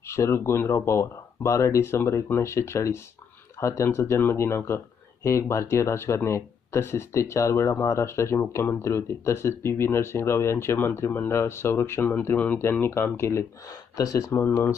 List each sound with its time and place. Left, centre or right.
0.1 s speech: left
13.7 s speech: left